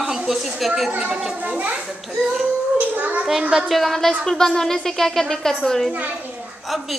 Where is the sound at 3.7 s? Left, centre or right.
Centre.